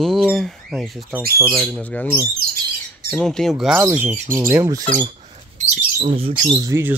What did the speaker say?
Aí, vocês estão com saudade das minhas galinhas? Eu não tenho galo, gente. Não lembro se eu, nos últimos vídeos.